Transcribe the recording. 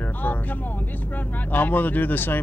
Oh, come on. Just run right back. I'm going to do the same.